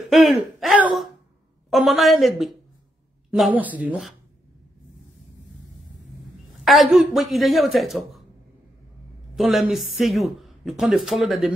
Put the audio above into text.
Ọmọ na enegbe. Na once you know. Are you, but you dey hear what I talk? Don't let me see you. You can't follow that.